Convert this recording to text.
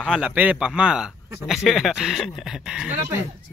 Ajá, la P de pasmada. Solo suban, solo suban. No la P.